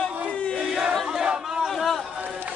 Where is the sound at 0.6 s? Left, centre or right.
Centre.